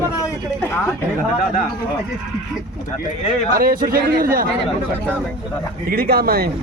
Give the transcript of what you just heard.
अरे सुरजा, इकडे काम आहे.